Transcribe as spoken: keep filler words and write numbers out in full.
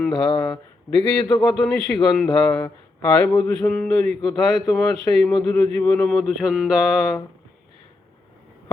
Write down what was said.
ডেকে যেত কত নিশিগন্ধা। হায় বধূ সুন্দরী, কোথায় তোমার সেই মধুর জীবন মধুছন্দা?